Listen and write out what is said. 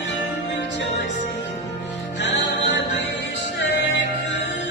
Rejoicing, how I wish they could.